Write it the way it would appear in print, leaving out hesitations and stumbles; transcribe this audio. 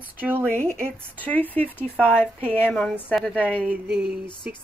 It's Julie. It's 2:55 p.m. on Saturday the 6th.